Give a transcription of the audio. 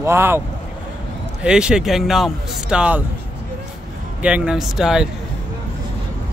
Wow, এই সে Gangnam style, Gangnam style.